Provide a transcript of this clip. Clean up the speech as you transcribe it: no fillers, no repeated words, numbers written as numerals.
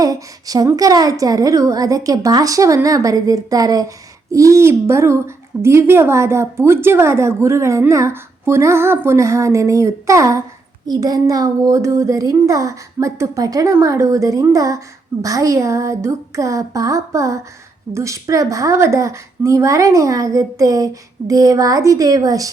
ಶಂಕರಾಚಾರ್ಯರು ಅದಕ್ಕೆ ಭಾಷ್ಯವನ್ನು ಬರೆದಿರ್ತಾರೆ. ಈ ಇಬ್ಬರು ದಿವ್ಯವಾದ ಪೂಜ್ಯವಾದ ಗುರುಗಳನ್ನು ಪುನಃ ಪುನಃ ನೆನೆಯುತ್ತಾ ಇದನ್ನು ಓದುವುದರಿಂದ ಮತ್ತು ಪಠಣ ಮಾಡುವುದರಿಂದ ಭಯ, ದುಃಖ, ಪಾಪ, ದುಷ್ಪ್ರಭಾವದ ನಿವಾರಣೆ ಆಗುತ್ತೆ. ದೇವಾದಿದೇವ.